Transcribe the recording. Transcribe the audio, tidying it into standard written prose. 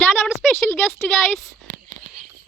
ഇതാണ് നമ്മുടെ special guest guys.